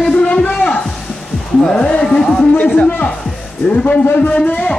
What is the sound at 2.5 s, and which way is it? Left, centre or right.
Speech, left.